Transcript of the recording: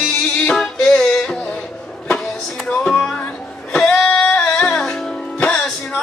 Yeah, pass it on. Yeah, pass it on.